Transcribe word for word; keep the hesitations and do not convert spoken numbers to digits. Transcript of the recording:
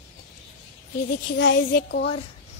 ये देखिए गाइस एक और।